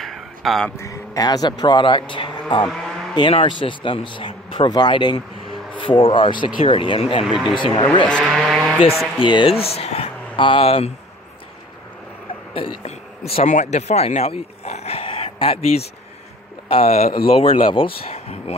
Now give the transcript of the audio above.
As a product in our systems, providing for our security and reducing our risk. This is somewhat defined. Now, at these lower levels,